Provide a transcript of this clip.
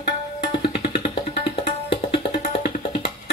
(no speech)